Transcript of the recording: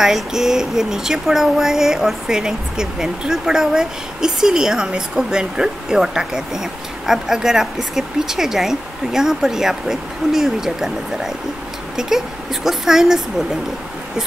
के ये नीचे पड़ा हुआ है और फेरिंग्स के वेंट्रल पड़ा हुआ है, इसीलिए हम इसको वेंट्रल एओर्टा कहते हैं। अब अगर आप इसके पीछे जाएं तो यहाँ पर ये आपको एक फूली हुई जगह नज़र आएगी, ठीक है, इसको साइनस बोलेंगे।